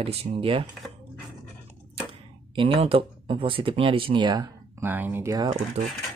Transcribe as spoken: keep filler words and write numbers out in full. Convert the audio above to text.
Di sini dia. Ini untuk positifnya di sini ya. Nah, ini dia untuk.